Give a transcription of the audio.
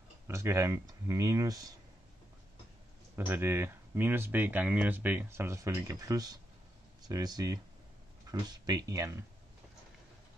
Og der skal vi have minus, hvad hedder det, minus b gange minus b, som selvfølgelig giver plus, så det vil sige plus b i anden.